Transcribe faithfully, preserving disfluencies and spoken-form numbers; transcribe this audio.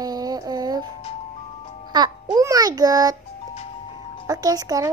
F A. Oh my god. Oke, sekarang.